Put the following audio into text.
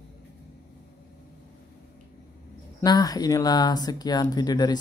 Nah, inilah sekian video dari